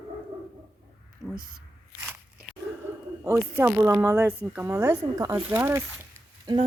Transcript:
Ось. Ось ця була малесенька-малесенька, а зараз.